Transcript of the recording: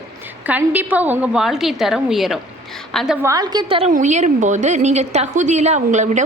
கண்டிப்பாக உங்கள் வாழ்க்கை தரம் உயரும். அந்த வாழ்க்கை தரம் உயரும் போது நீங்கள் தகுதியில் அவங்கள விட.